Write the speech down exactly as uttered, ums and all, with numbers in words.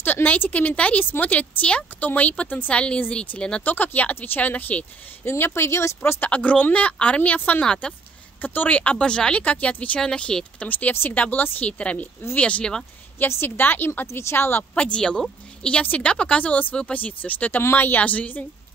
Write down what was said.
Что на эти комментарии смотрят те, кто мои потенциальные зрители, на то, как я отвечаю на хейт. И у меня появилась просто огромная армия фанатов, которые обожали, как я отвечаю на хейт, потому что я всегда была с хейтерами вежливо, я всегда им отвечала по делу, и я всегда показывала свою позицию, что это моя жизнь.